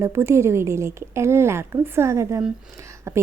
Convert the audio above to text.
പുതിയൊരു വീഡിയോയിലേക്ക് എല്ലാവർക്കും സ്വാഗതം. അപ്പോൾ